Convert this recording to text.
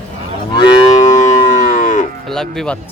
লাগবে বাচ্চা।